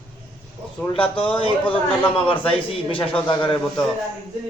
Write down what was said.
চুলটা তো এই পর্যন্ত নামাবার চাইছি মিশা সওদাগরের মতো।